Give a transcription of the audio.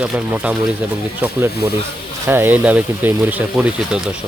আপনার মোটা মরিচ এবং কি চকলেট মরিচ, হ্যাঁ, এই নামে কিন্তু এই মরিচটা পরিচিত দর্শক।